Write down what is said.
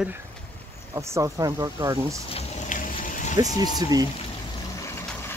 Of South Fernbrook Gardens. This used to be